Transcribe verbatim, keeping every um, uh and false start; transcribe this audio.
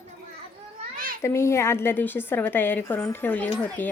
तर मी हे आदल्या दिवशी सर्व तयारी करून ठेवली होती.